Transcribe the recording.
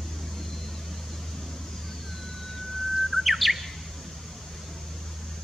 (no speech)